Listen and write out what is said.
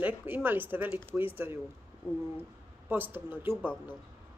Imali ste veliku izdaju, poslovno, ljubavno.